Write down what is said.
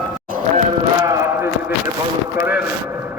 আল্লাহ, আপনি যদি হেফাজত করেন।